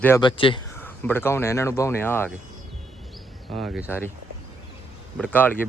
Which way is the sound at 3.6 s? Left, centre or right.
Centre.